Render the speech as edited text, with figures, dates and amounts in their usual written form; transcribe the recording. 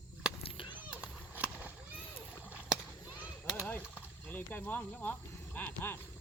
เฮ้ย เฮ้ย อย่าเล่นใกล้มอง ยกออก นั่น นั่น